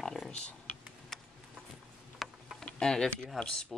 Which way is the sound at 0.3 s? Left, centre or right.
Left.